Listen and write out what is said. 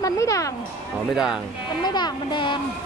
มันไม่ด่าง อ๋อไม่ด่าง มันไม่ด่างมันแดง